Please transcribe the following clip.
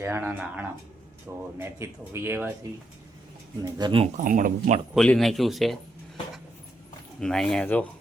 હરિયાણાના આણા તો ત્યાંથી તો વી આવ્યા છીએ અને ઘરનું કામણ બમણ ખોલી નાખ્યું છે. અને અહીંયા જો.